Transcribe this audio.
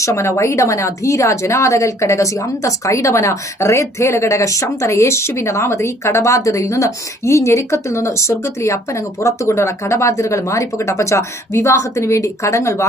ശമന വൈഡമന ധീര ജനാരകൽ കടകസി അന്തസ് കൈഡമന റേഥേല ഘടക ശംതന. യേശുവിന്റെ നാമത്തിൽ ഈ കടബാധ്യതയിൽ നിന്ന്, ഈ ഞെരുക്കത്തിൽ നിന്ന് സ്വർഗത്തിലെ അപ്പനങ്ങ് പുറത്തു കൊണ്ടുവരണം. കടബാധ്യതകൾ മാറിപ്പോകട്ടെ അപ്പച്ച. വിവാഹത്തിന് വേണ്ടി കടങ്ങൾ